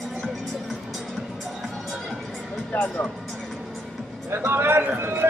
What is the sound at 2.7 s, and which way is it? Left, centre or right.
Music, left.